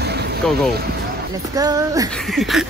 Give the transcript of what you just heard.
Go go. Let's go.